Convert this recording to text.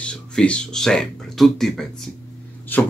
Fisso, sempre, tutti i pezzi.